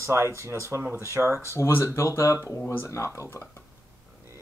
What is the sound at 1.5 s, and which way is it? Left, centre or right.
Speech, left.